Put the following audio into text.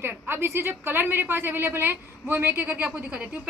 अब इसके जो कलर मेरे पास अवेलेबल है वो मैं एक एक करके आपको दिखा देती हूँ।